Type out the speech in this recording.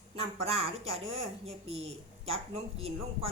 น้ำปลาร้าเด้อจ้าเด้อ ยายปีจับขนมจีนลงก่อน